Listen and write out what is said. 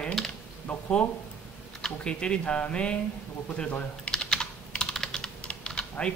넣고 OK 때린 다음에 이거 그대로 넣어요.